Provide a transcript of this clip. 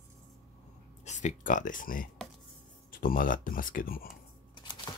ステッカーですね。ちょっと曲がってますけども。